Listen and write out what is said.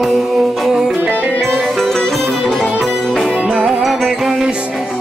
Να με κάνεις.